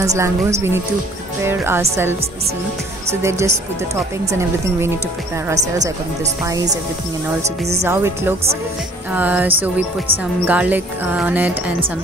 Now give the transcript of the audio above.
Langos, we need to prepare ourselves the same. So they just put the toppings and everything. We need to prepare ourselves according to the spice, everything and all. So this is how it looks. So we put some garlic on it and some